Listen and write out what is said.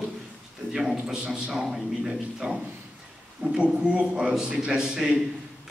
C'est-à-dire entre 500 et 1000 habitants. Houppaucourt s'est classé